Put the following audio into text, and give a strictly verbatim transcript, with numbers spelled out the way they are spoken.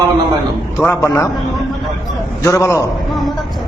তোমার আব্বার নাম? জোরে বলো।